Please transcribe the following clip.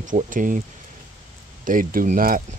14. They do not